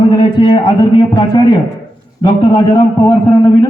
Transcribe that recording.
महाविद्यालयाचे आदरणीय प्राचार्य डॉक्टर राजाराम पवार सरांना विनंती.